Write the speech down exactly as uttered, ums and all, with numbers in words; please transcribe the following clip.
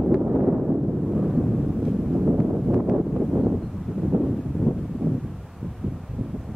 (no speech)